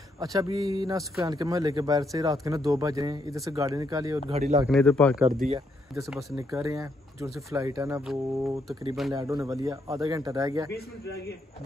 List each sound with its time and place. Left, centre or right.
0.2 s speech: centre
4.6 s speech: centre
5.2 s speech: right
5.9 s speech: centre
9.1 s speech: centre